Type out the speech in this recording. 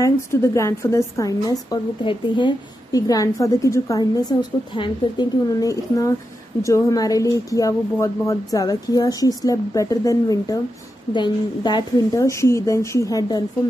Thanks to the grandfather's kindness, और वो कहते हैं कि ग्रैंडफादर की जो काइंडनेस है उसको thank करते हैं कि उन्होंने इतना जो हमारे लिए किया वो बहुत बहुत ज़्यादा किया। She slept better than that winter she had done for।